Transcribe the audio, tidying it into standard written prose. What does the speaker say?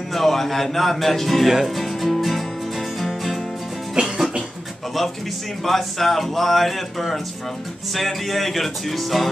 Though I had not met you yet. But love can be seen by satellite, it burns from San Diego to Tucson.